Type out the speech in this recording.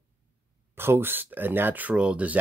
Post a natural disaster.